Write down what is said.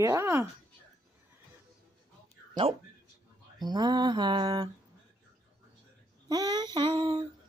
Yeah. Nope. Uh-huh. Uh-huh.